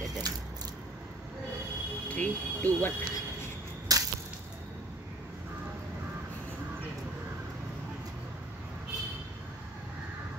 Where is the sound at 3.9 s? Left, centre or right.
Right.